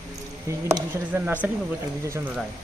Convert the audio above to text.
PhD fisheries and nursery, proprietor Bijoychandra Roy.